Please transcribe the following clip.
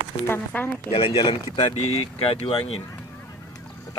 Sama-sama, Ki. Jalan-jalan kita di Kajuangin.